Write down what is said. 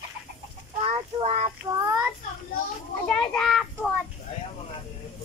Pot, pot. Ada dapot.